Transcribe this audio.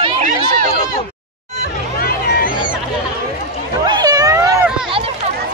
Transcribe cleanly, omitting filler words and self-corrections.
Come here.